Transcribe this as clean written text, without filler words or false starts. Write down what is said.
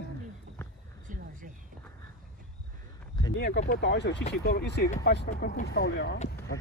Koj puab tau ib xyoos sib sim tuaj ib xyoos pab tsis tau koj pub tsis tau li os.